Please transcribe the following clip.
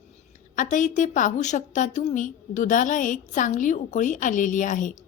आता इथे पाहू शकता तुम्ही, दुधाला एक चांगली उकळी आलेली आहे.